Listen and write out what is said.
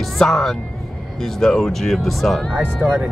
San. He's the OG of the sun. I started.